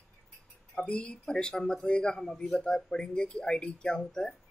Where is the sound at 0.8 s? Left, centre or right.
Left.